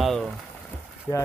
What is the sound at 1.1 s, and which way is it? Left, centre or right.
Speech, centre.